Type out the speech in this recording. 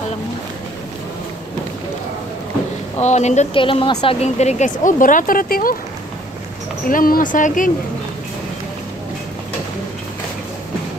Alam mo. Oh, nindot kay ilang mga saging diri, guys. Oh, barato ra ti oh. Ilang mga saging.